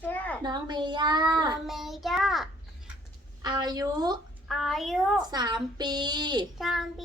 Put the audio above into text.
น้องเมย่า น้องเมย่า อายุ อายุ 3 ปี 3 ปี.